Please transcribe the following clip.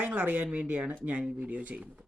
അറിയാൻ വേണ്ടിയാണ് ഞാൻ ഈ വീഡിയോ ചെയ്യുന്നത്.